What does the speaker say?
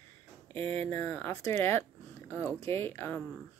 And after that, okay.